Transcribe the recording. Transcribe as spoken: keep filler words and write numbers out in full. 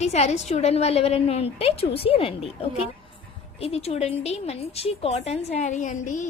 ఈ శారీస్ చూడని వాళ్ళు ఎవరైనా ఉంటే చూసి రండి. ఓకే, ఇది చూడండి, మంచి కాటన్ శారీ అండి.